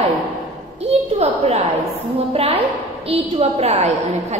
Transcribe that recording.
ઈટ વપરાય. શું વપરાય? ઈટ વપરાય. અને ખાલી.